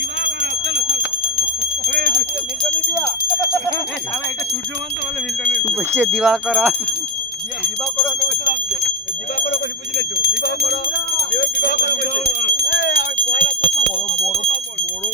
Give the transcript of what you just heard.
বলছে দিবাকর। বিবাহ করো, বিবাহ করো কইছি, বুঝলে তো? বিবাহ করো, বিবাহ করো কইছে। এই, বড় বড় বড়।